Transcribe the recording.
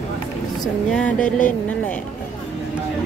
สวนหญ้าได้เล่นนั่นแหละ